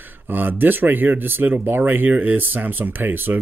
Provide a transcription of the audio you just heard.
This right here, this little bar right here is Samsung Pay. So